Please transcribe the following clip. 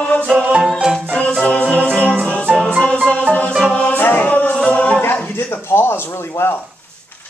Hey, you did the pause really well.